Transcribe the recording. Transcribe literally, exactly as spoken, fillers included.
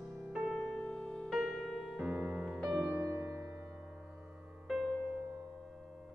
(no speech)